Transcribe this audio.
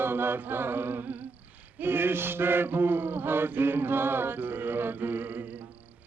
Ağlatan işte bu hazin hatıradır.